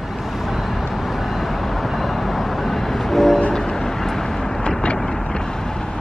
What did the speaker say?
(no speech)